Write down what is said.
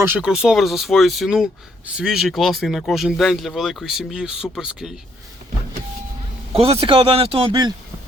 Хороший кросовер за свою ціну, свіжий, класний на кожен день для великої сім'ї, суперський. Кого зацікавив даний автомобіль?